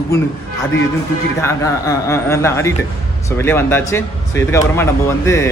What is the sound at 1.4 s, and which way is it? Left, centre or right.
Speech, centre.